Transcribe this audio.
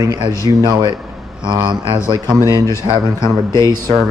As you know it, as like coming in, just having kind of a day service.